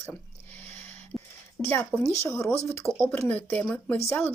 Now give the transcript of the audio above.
Для повнішого розвитку обраної теми ми взяли.